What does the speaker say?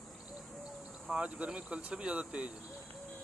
आज गर्मी कल से भी ज़्यादा तेज़ है।